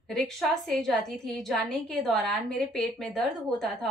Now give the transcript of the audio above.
Rickshaw से जाती थी। जाने के दौरान मेरे पेट में दर्द होता था।